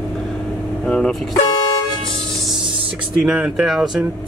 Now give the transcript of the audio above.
I don't know if you can see 69,000.